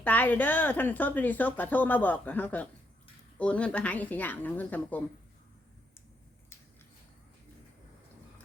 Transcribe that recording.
ตายเลยเด้อท่านซบดีซบก็โทรมาบอกเขาก็ โอนเงินไปหาอีสิอย่างเงินสมาคม